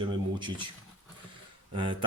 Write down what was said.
Młócić.